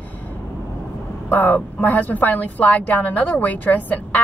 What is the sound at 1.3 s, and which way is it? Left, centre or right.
A woman's voice, left.